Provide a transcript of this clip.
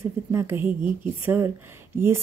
सिर्फ इतना कहेगी कि सर ये।